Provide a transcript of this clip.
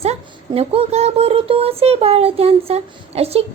नको घाबरू तू असे बाळ त्यांचा. अशक्य.